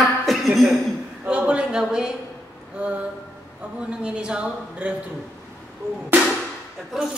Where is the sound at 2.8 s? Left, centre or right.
Centre.